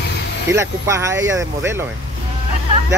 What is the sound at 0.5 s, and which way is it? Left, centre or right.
Speech, centre.